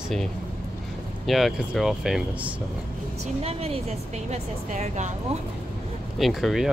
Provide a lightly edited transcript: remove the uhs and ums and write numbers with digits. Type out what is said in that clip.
See. Yeah, because they're all famous. So. Jinrameon is as famous as Ferragamo. In Korea,